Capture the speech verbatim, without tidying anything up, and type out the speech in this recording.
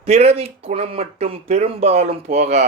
பிறவி குணம் மட்டும் பெரும்பாலும் போகா.